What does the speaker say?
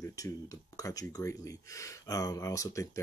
To the country greatly. I also think that.